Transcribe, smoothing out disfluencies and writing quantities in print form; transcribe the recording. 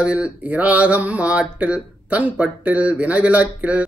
இராகம் மாற்றில் தன் பற்றில் வினைவிலக்கில்.